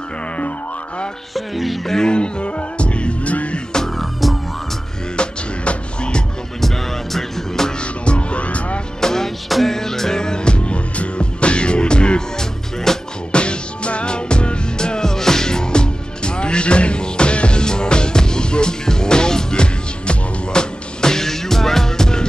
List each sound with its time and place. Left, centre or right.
1.3 s music: centre
2.0 s music: left
3.9 s music: centre
5.1 s music: left
6.6 s music: centre
7.8 s music: left
9.0 s music: centre
9.5 s music: centre; by 12.2 s left
12.4 s music: centre
13.3 s music: left; by 22.2 s centre